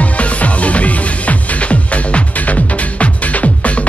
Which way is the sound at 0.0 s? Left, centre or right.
Left.